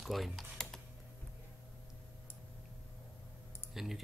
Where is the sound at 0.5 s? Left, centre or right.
Centre.